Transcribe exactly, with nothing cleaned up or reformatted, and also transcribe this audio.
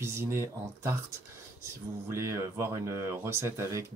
Cuisiner en tarte. Si vous voulez voir une recette avec